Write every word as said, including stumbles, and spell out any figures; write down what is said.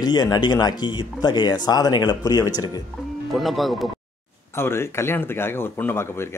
பெரிய நடிகனாக்கி இத்தகைய சாதனைகளை புரிய வச்சிருக்கு. பொண்ணை பார்க்க. அவர் கல்யாணத்துக்காக ஒரு பொண்ணை பார்க்க போயிருக்காரு.